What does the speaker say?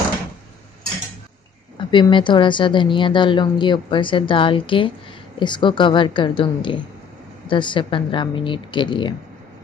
अभी मैं थोड़ा सा धनिया डाल लूँगी ऊपर से, डाल के इसको कवर कर दूँगी 10 से 15 मिनट के लिए।